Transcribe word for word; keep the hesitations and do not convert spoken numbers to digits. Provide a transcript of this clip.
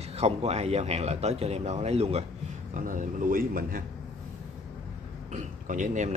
Không có ai giao hàng lại tới cho anh em đâu lấy luôn rồi. Đó là lưu ý mình ha. Còn những anh em.